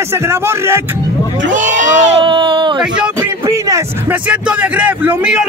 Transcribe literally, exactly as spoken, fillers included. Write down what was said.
Se grabó rec. ¡Yo! Yo, Pimpines, me siento de Gref, lo mío.